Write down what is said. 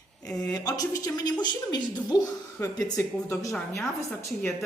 Oczywiście my nie musimy mieć dwóch piecyków do grzania, wystarczy jeden.